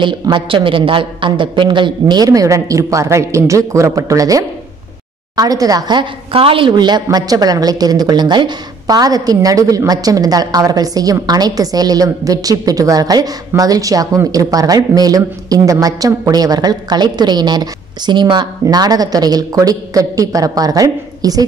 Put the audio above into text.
மச்சம் இருந்தால் அந்த பெண்கள் நேர்மையுடன் இருப்பார்கள் என்று கூறப்பட்டுள்ளது. அடுத்ததாக காலில் உள்ள மச்ச பலன்களை தெரிந்து கொள்ளுங்கள். பாதத்தின் நடுவில் மச்சம் இருந்தால் அவர்கள் செய்யும் அனைத்து செயலிலும் வெற்றி பெறுவார்கள், மகிழ்ச்சியாகவும் இருப்பார்கள். மேலும் இந்த மச்சம் உடையவர்கள் கலைத்துறையினர், சினிமா, நாடகத்துறையில் கொடி கட்டி பறப்பார்கள். இசை.